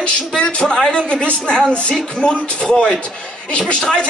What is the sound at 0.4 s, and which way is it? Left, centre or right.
A man's voice, left.